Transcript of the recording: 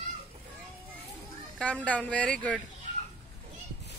Calm down, very good.